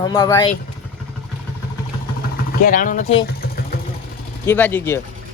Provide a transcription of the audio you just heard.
હમાભાઈ કે રાણો નથી? કી બાજુ ગયો?